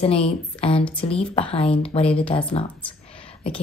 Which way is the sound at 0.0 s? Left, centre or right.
Centre.